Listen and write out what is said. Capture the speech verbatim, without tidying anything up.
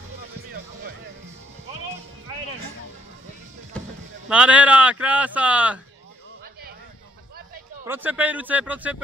Nádhera, krása. Protřepej ruce, protřepej.